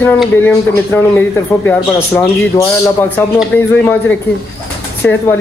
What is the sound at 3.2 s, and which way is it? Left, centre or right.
A man's voice, centre.